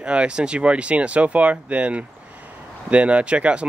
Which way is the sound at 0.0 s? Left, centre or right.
Centre.